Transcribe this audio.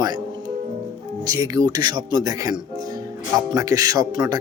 জেগে উঠে স্বপ্ন দেখেন। আপনাকে স্বপ্নটা।